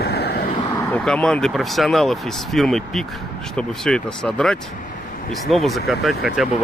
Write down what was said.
У команды профессионалов из фирмы ПИК, чтобы все это содрать и снова закатать хотя бы в